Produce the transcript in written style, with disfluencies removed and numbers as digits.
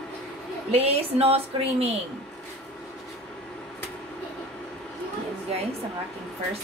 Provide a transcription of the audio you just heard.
Please, no screaming. Yan guys, ang aking first.